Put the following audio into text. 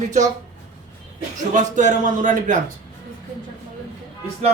Chak, Subastu aroma Nurani branch. Islam.